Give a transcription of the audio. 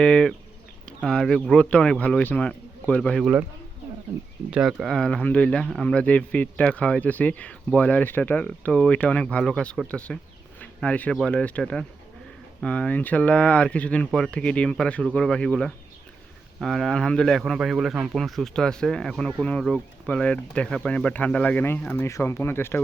আর গ্রোথটা অনেক ভালো হয়েছে কোয়েল পাখিগুলোর। যাক আলহামদুলিল্লাহ, আমরা যে ফিডটা খাওয়াইতেছি ব্রয়লার স্টার্টার, তো এটা অনেক ভালো কাজ করতেছে, নারিশের ব্রয়লার স্টার্টার। ইনশাল্লাহ আর কিছুদিন পর থেকে ডিম পাড়া শুরু করবো পাখিগুলা। আর আলহামদুলিল্লাহ এখনও পাখিগুলো সম্পূর্ণ সুস্থ আছে, এখনও কোনো রোগ বালাইয়ের দেখা পায়নি বা ঠান্ডা লাগে নাই। আমি সম্পূর্ণ চেষ্টা।